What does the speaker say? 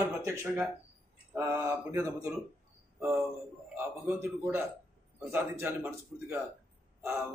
ప్రత్యక్షంగా పుణ్య దంపతులు ఆ భగవంతుడు కూడా ప్రసాదించాలని మనస్ఫూర్తిగా.